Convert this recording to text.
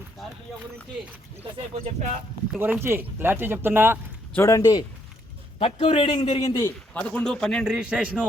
Scorpio గురించి ఇంతసేపు చెప్పా, గురించి క్లారిటీ చెప్తున్నా చూడండి. తక్కువ రీడింగ్ తిరిగింది, 11-12 రిజిస్ట్రేషను.